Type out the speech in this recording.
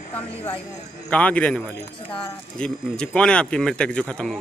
कमली by है। कहाँ की रहने वाली है? जी जी, कौन है आपकी मृतक जो खत्म हो?